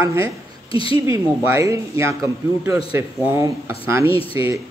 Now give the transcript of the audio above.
है। किसी भी मोबाइल या कंप्यूटर से फॉर्म आसानी से।